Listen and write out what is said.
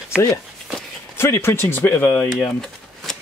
So yeah, 3D printing's a bit of a